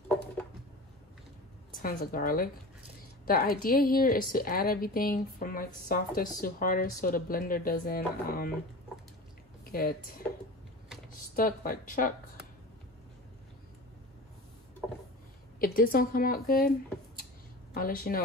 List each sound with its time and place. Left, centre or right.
1.7 s a woman's voice: left
9.7 s speech: left
11.3 s speech: left
15.6 s speech: left
17.7 s speech: left